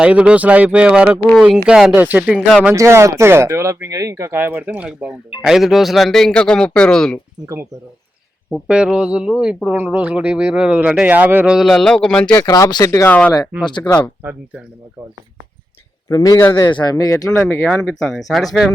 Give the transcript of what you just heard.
5 డోసులు అయిపోయే వరకు ఇంకా అంటే చెట్టు ఇంకా మంచిగా వస్తుంది కదా. డెవలపింగ్ అయ్యి ఇంకా కాయబడితే మనకు బాగుంటుంది. 5 డోసులు అంటే ఇంకా ఒక 30 రోజులు. ఇంకా 30 రోజులు. 30 రోజులు, ఇప్పుడు 2 రోజులు కూడా 20 రోజులు అంటే 50 రోజులలో ఒక మంచిగా క్రాప్ సెట్ కావాలి, ఫస్ట్ క్రాప్. అంతే అండి మాకు కావాల్సింది. ఇప్పుడు మీకు అదే సార్, మీకు ఎట్లున్నది, మీకు ఏమనిపిస్తుంది? సాటిస్ఫై?